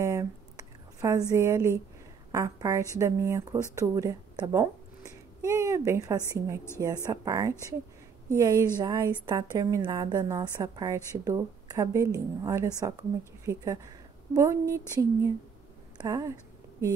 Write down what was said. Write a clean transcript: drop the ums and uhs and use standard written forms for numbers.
Fazer ali a parte da minha costura, tá bom? E aí, é bem facinho aqui essa parte. E aí, já está terminada a nossa parte do cabelinho. Olha só como é que fica bonitinha, tá? E